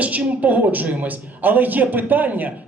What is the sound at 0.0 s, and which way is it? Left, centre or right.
A man's voice, right.